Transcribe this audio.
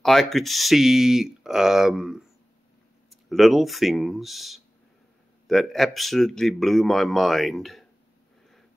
I could see little things that absolutely blew my mind.